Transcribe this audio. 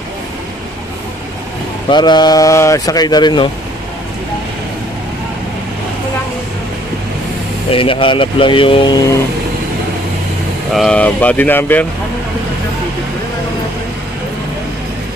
Para sakay na rin, no? Eh, hinahanap lang yung body number.